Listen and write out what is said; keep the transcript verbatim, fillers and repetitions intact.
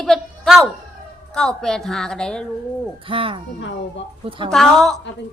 เป็นเก้าเก้าแปดหากันได้แล้วลูก ค่ะ ผู้เฒ่าบ่ ผู้ ผู้เฒ่า เฒ่า เอาเป็น